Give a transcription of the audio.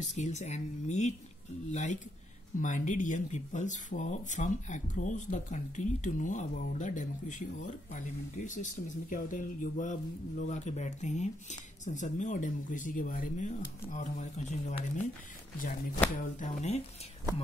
Skills and meet like minded young peoples from across the country to know about the democracy और parliamentary system. इसमें क्या होता है, युवा लोग आके बैठते हैं संसद में और डेमोक्रेसी के बारे में और हमारे कॉन्स्टिट्यूशन के बारे में जानने को क्या होता है, उन्हें।